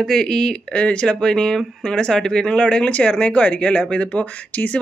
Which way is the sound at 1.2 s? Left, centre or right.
Left.